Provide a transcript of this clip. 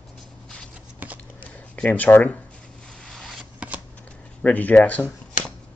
James Harden. Reggie Jackson.